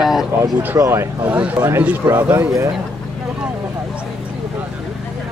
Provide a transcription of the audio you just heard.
I will try. I will try. And his brother, yeah.